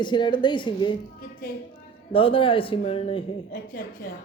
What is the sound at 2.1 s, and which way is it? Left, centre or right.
A woman's voice, left.